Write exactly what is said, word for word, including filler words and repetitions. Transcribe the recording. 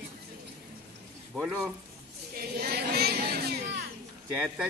बोलो। चैतन्य।